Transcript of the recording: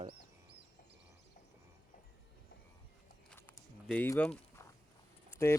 ദൈവത്തെ.